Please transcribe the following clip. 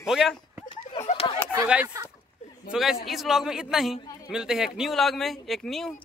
हो गया। So guys इस व्लॉग में इतना ही, मिलते हैं एक न्यू व्लॉग में एक न्यू।